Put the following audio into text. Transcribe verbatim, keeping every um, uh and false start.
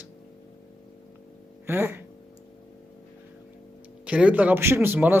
He? Kelebetle kapışır mısın? Bana.